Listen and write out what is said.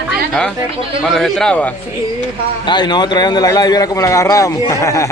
¿Ah? Cuando se traba. Ay, nosotros allá donde la Gladys viera cómo la agarrábamos.